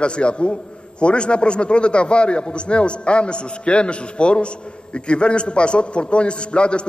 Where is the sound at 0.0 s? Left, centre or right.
Left.